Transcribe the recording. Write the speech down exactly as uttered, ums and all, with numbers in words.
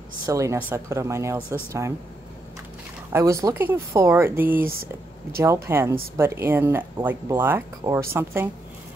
silliness I put on my nails this time. I was looking for these gel pens, but in like black or something.